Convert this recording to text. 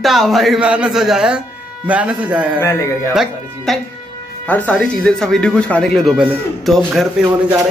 भाई मैंने सजाया, मैंने सजाया, मैं लेकर गया सारी चीजें, हर सारी चीजें। सफेदी कुछ खाने के लिए दो पहले। तो अब घर पे होने जा रहे।